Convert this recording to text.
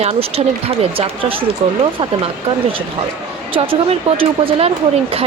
আনুষ্ঠানিকভাবে যাত্রা শুরু করল ফাতেমা কনভেনশন হল। চট্টগ্রামের পটিয়া উপজেলার হরিণখাইন।